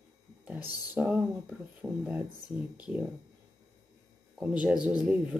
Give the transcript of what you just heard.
Tá só uma profundadezinha aqui, ó. Como Jesus livrou.